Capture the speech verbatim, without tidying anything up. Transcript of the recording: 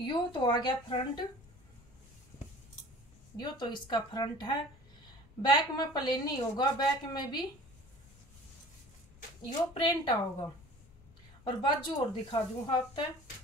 यो तो आ गया फ्रंट, यो तो इसका फ्रंट है। बैक में प्लेन ही होगा, बैक में भी यो प्रिंट आओगा। और बाजू और दिखा दूं आप तक।